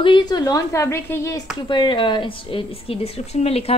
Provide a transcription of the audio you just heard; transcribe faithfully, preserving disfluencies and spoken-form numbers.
Okay जी, तो lawn fabric है ये। इसके ऊपर इस, इसकी डिस्क्रिप्शन में लिखा।